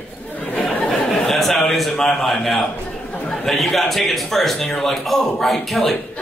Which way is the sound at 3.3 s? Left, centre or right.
Centre.